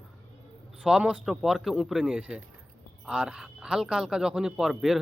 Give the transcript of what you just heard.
সমস্ত পরকে উপরে নিয়ে এসে, আর হালকা হালকা যখনই পর বের।